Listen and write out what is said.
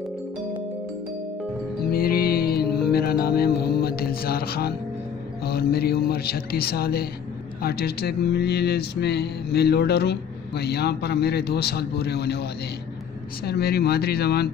मेरा नाम है मोहम्मद दिलजार ख़ान और मेरी उम्र 36 साल है। आर्टिस्टिक मिल्स में मैं लोडर हूँ। यहाँ पर मेरे 2 साल पूरे होने वाले हैं। सर, मेरी मादरी ज़बान।